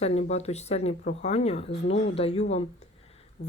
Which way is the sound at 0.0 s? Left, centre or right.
Left.